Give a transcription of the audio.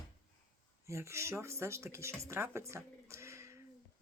Якщо все ж таки щось трапиться.